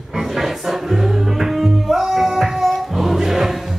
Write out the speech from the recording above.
On dirait que ça pleut. Ouais. On dirait.